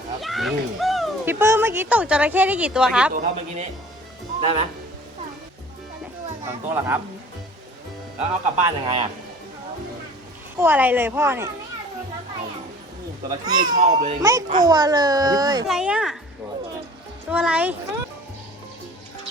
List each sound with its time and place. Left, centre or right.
0.2 s speech: centre
3.2 s speech: right
6.4 s a child's voice: centre
8.3 s speech: right
10.6 s a child's voice: centre
13.4 s a child's voice: centre
13.7 s speech: right
14.2 s a child's voice: centre
15.6 s speech: centre
17.2 s speech: centre